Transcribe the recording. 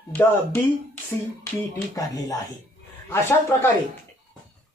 BCPT काढलेला आहे. अशाच प्रकारे.